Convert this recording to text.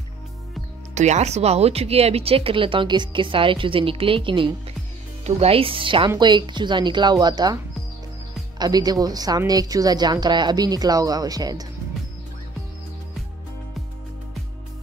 तो यार सुबह हो चुकी है, अभी चेक कर लेता हूँ कि इसके सारे चूज़े निकले कि नहीं। तो गाइस शाम को एक चूज़ा निकला हुआ था, अभी देखो सामने एक चूज़ा झांक रहा है, अभी निकला होगा वो शायद।